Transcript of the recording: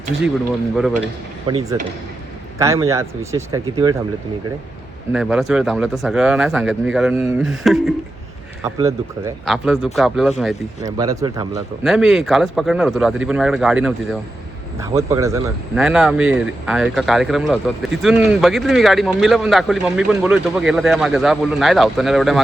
तुझी good morning, बरोबर आहे. पण इज्जत आहे. काय म्हणजे आज विशेष काय? किती वेळ थांबले तुम्ही इकडे? नाही, बराच वेळ थांबला तर सगळं नाही सांगत मी, कारण आपलं दुःख काय? आपलंच दुःख आपल्यालाच माहिती. नाही, बराच वेळ थांबला तो. नाही, मी कालच पकडणार होतो रात्री, पण माझ्याकडे गाडी नव्हती तेव्हा. धावत पकडायचा ना. नाही ना, मी एका कार्यक्रमाला होतो, तिथून बघितली मी गाडी, मम्मीला पण दाखवली, मम्मी पण बोललो तो बघ गेला त्या मागे जा, बोललो नाही धावतो ना एवढ्या.